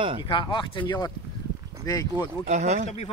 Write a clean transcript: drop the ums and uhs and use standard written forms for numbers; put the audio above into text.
Ich ha 18 Johr, wär ich goot.